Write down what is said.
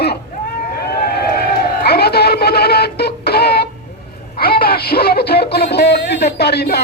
আমাদের মনে অনেক দুঃখ, আমরা 16 বছর কোনো ভোট দিতে পারি না।